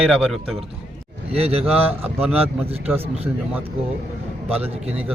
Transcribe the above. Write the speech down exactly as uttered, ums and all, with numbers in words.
आभार व्यक्त करतो. ये जगह अंबरनाथ मस्जिद ट्रस्ट मुस्लिम जमात को बालाजी केनी का.